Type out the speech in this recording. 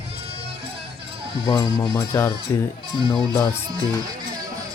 बाळूमामाची आरती 9ला असते.